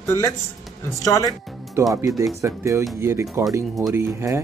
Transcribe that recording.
तो let's install it. तो आप ये देख सकते हो ये रिकॉर्डिंग हो रही है।